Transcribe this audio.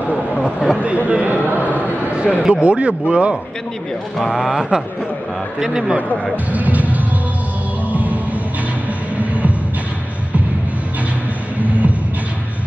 근데 이게 너 머리에 뭐야? 깻잎이야. 아, 깻잎 머리.